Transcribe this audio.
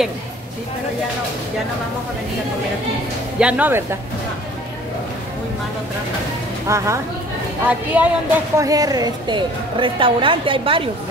Sí, pero ya no vamos a venir a comer aquí. Ya no, ¿verdad? No. Muy malo tratan. Ajá. Aquí hay donde escoger restaurante, hay varios.